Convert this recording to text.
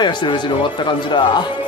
やしてるうちに終わった感じだ。